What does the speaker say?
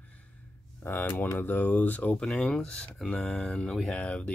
On one of those openings. And then we have the